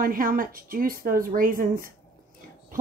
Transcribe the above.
On how much juice those raisins